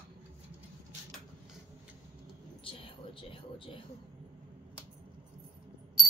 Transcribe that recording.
जय हो, जय हो, जय हो।